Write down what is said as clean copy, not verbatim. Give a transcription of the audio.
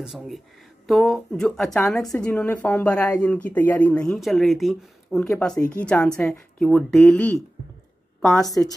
होंगे। तो जो अचानक से जिन्होंने फॉर्म भरा है, जिनकी तैयारी नहीं चल रही थी, उनके पास एक ही चांस है कि वो डेली 5 से 6।